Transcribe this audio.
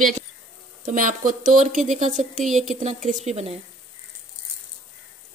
तो मैं आपको तोड़ के दिखा सकती हूँ ये कितना क्रिस्पी बना है।